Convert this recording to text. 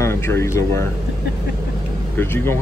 Pine trees over there. Because you're going to